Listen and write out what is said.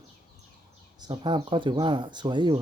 สภาพก็ถือว่าสวยอยู่